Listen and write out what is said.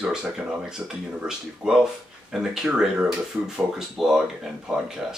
Resource Economics at the University of Guelph and the curator of the Food Focus blog and podcast.